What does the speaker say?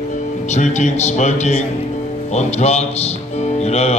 Drinking, smoking, on drugs, you know.